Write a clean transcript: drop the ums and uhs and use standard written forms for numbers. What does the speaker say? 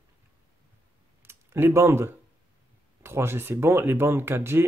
Les bandes 3G, c'est bon. Les bandes 4G,